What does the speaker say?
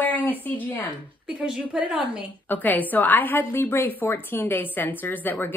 Wearing a CGM? Because you put it on me. Okay, so I had Libre 14-day sensors that were